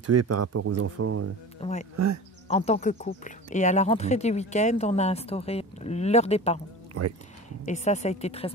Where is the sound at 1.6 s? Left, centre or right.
Centre.